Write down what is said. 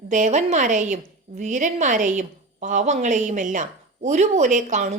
ദേവന്മാരെയും വീരന്മാരെയും പാവങ്ങളെയുമെല്ലാം ഒരുപോലെ കാണുന്നു.